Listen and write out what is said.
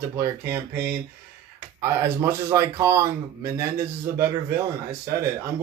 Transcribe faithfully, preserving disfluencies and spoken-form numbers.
Multiplayer campaign. I, as much as I Kong, Menendez is a better villain. I said it. I'm